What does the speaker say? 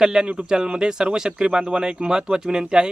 कल्याण YouTube चॅनलमध्ये सर्व शेतकरी बांधवांना एक महत्त्वाची विनंती आहे.